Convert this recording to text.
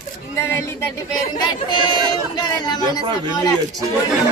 இந்த வெள்ளி தட்டு பெருந்தட்டு உங்களெல்லாம் மனசு போல.